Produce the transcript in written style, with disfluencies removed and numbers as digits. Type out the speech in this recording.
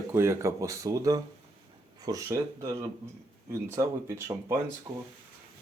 Яка посуда, фуршет, даже винца выпить, шампанського.